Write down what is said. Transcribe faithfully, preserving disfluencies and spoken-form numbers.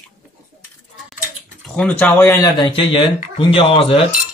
Tuxumni chaqib olganlardan keyin bunga hozir.